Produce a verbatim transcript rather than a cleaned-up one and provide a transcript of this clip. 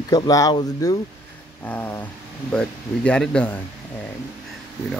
A couple of hours to do, uh, but we got it done. And you know.